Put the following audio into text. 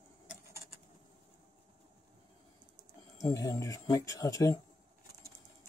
Again, just mix that in.